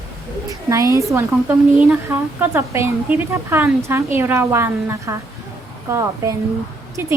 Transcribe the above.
ในส่วนของตรงนี้นะคะก็จะเป็นพิพิธภัณฑ์ช้างเอราวัณนะคะ ก็เป็นที่จริง